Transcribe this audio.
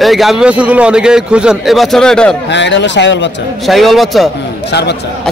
এই গাভী বাছুরগুলো অনেকেই খুঁজেন। এই বাচ্চাটা এটার? হ্যাঁ, এটা হলো সাইওয়াল বাচ্চা। সাইওয়াল বাচ্চা, ষাঁড় বাচ্চা।